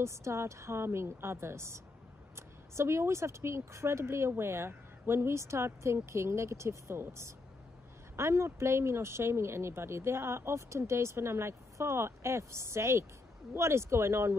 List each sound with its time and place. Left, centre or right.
0.0 s speech: right